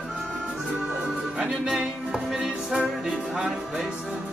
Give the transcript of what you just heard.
And your name, it is heard in high places.